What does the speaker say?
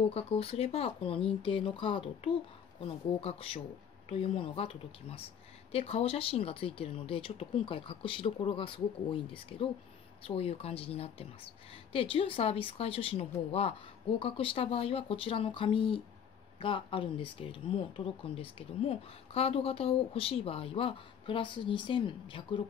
合格をすれば、この認定のカードとこの合格証というものが届きます。で、顔写真がついてるので、ちょっと今回隠しどころがすごく多いんですけど、そういう感じになってます。で、準サービス介助士の方は、合格した場合はこちらの紙があるんですけれども、届くんですけども、カード型を欲しい場合は、プラス2160